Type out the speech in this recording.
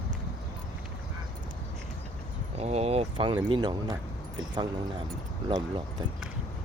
โอ้ ฝั่งนี้มีหนองน้ำ เป็นฝั่งหนองน้ำล้อมรอบกัน